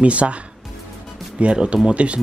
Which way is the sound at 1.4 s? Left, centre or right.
Right.